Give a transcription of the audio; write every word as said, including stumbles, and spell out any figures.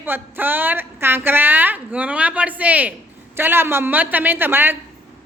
પથ્થર, કાંકરા ગણવા પડશે. ચલો મમ્મદ, તમે તમારા.